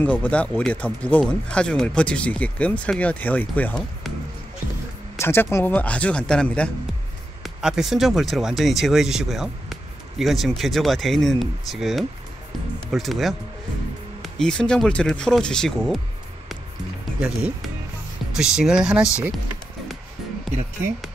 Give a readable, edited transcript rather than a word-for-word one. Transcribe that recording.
것보다 오히려 더 무거운 하중을 버틸 수 있게끔 설계가 되어 있고요. 장착 방법은 아주 간단합니다. 앞에 순정 볼트를 완전히 제거해 주시고요. 이건 지금 개조가 되어 있는 지금 볼트고요. 이 순정 볼트를 풀어 주시고 여기 부싱을 하나씩 이렇게.